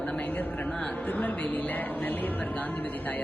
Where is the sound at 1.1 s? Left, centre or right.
Left.